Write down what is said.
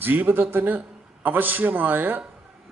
ജീവിതത്തിന് അവശ്യമായ.